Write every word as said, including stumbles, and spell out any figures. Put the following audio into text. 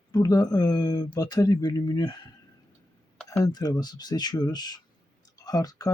Burada e, batarya bölümünü Enter'a basıp seçiyoruz. Arka.